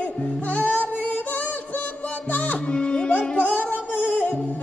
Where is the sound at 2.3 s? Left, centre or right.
Left.